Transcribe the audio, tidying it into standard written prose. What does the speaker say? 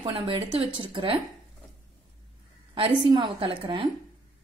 இப்போ நம்ம எடுத்து வச்சிருக்கிற அரிசி மாவு கலக்கிறேன்.